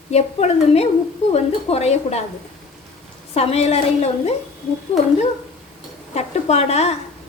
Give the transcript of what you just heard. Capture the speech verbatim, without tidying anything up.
எப்பொழுதுமே உப்பு வந்து குறையக்கூடாது. சமையலறையில் வந்து உப்பு வந்து தட்டுப்பாடாக.